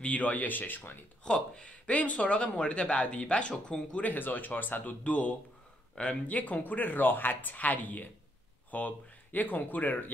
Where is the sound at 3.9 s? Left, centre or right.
Left.